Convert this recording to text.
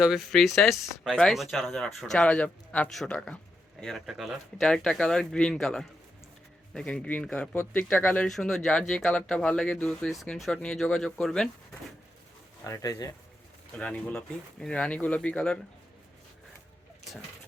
হবে free size. Price পড়বে 4800 টাকা। 4800 টাকা। এই আর একটা কালার। এটা আরেকটা colour, green colour. দেখেন গ্রিন কালার, প্রত্যেকটা কালারই সুন্দর। যার যে কালারটা ভালো লাগে দ্রুত স্ক্রিনশট নিয়ে যোগাযোগ করবেন। আর এটা যে রানী গোলাপি। রানী গোলাপি কালার। আচ্ছা।